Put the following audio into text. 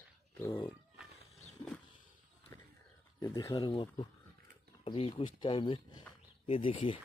तो ये दिखा रहा हूँ आपको, अभी कुछ टाइम है। ये देखिए।